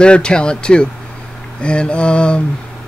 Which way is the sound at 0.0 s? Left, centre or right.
Centre.